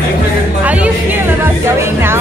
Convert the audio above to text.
How do you feel about going now?